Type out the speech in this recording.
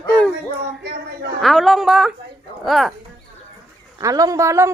เอาลงบ่ เออ เอาลงบ่ลง